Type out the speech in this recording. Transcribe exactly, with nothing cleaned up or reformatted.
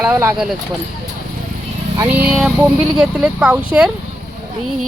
लागलच पण. आणि बोंबील घेतलेत पावशेर. ही.